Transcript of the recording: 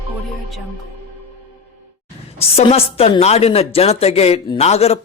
Audio Jungle. ಸಮಸ್ತ ನಾಡಿನ ಜನತೆಗೆ ನಾಗರ.